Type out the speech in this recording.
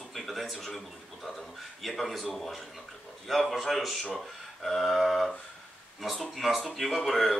Наступної каденції вже не буду депутатом. Є певні зауваження, наприклад. Я вважаю, що наступні вибори.